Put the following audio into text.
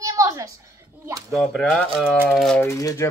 Nie możesz. Ja. Dobra, jedziemy.